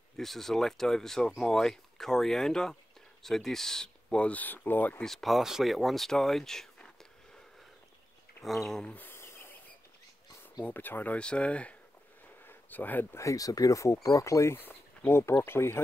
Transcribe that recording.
This is the leftovers of my coriander. So this was like this parsley at one stage. More potatoes there. So I had heaps of beautiful broccoli, more broccoli,